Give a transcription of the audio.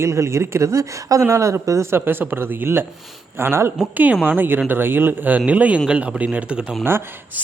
ரயில்கள் இருக்கிறது. அதனால் அது பெருசாக பேசப்படுறது இல்லை. ஆனால் முக்கியமான இரண்டு ரயில் நிலையங்கள் அப்படின்னு எடுத்துக்கிட்டோம்னா,